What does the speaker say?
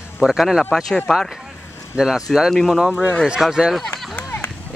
Por acá en el Apache Park, de la ciudad del mismo nombre, Scottsdale.